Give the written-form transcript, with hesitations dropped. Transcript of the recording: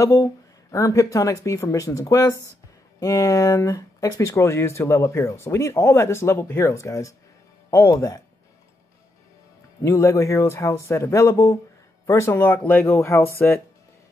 Level, earn Piptown XP from missions and quests, and XP scrolls used to level up heroes. So we need all that just to level up heroes, guys. All of that. New LEGO Heroes house set available. First unlock LEGO house set.